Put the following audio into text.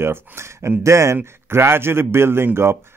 And then gradually building up.